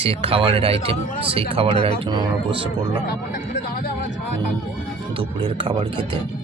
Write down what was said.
যে খাবারের আইটেম, সেই খাবারের আইটেম আমরা বসে পড়লাম দুপুরের খাবার খেতে।